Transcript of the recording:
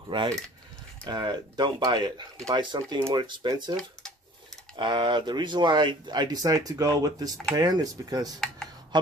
Right? Don't buy it. Buy something more expensive. The reason why I decided to go with this plan is because